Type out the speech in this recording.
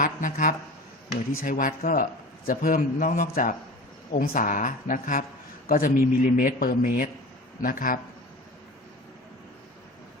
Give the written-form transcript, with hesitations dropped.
ดนะครับ หน่วยที่ใช้วัดก็จะเพิ่มนอกจากองศานะครับ ก็จะมีมิลลิเมตร per เมตรนะครับ